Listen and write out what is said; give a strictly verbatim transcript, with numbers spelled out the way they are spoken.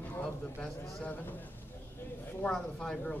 Of the best of seven, four out of the five girls.